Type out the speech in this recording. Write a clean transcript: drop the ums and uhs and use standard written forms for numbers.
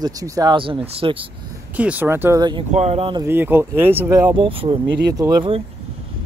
The 2006 Kia Sorento that you inquired on, the vehicle is available for immediate delivery.